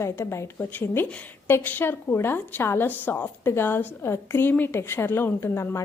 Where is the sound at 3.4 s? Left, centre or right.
Left.